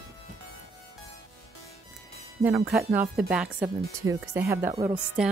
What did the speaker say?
And then I'm cutting off the backs of them too, because they have that little stem.